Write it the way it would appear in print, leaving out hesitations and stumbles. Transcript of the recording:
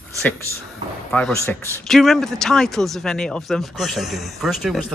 Six. Five or six. Do you remember the titles of any of them? Of course I do. First it was the